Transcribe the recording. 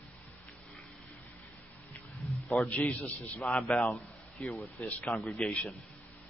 Lord Jesus, as I bow here with this congregation,